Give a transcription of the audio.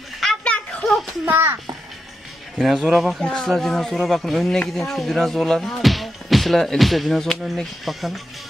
Abla, guck mal. Dinozora bakın kızlar, dinozora bakın. Önüne gidin şu dinozorların. Mesela Elisa, dinozorun önüne git bakalım.